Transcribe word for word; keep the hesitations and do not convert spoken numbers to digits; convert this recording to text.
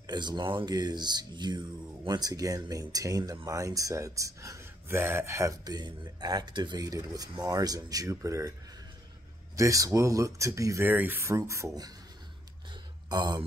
As long as you, once again, maintain the mindsets that have been activated with Mars and Jupiter, this will look to be very fruitful. Um,